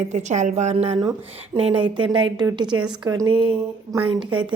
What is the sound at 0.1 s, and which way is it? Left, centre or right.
A woman's voice, right.